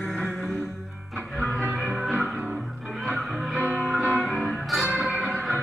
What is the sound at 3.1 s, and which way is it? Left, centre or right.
Music, right.